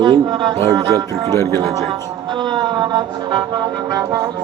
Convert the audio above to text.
Daha güzel türküler gelecek.